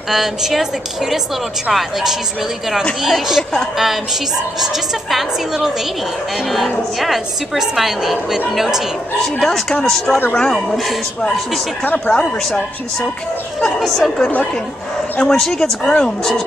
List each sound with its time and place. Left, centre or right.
0.1 s a woman's voice: centre
1.7 s a woman's voice: centre
7.0 s a woman's voice: centre
9.2 s speech: centre
10.0 s speech: left
10.3 s speech: centre
10.8 s a woman's voice: centre
12.1 s a woman's voice: centre
15.1 s speech: centre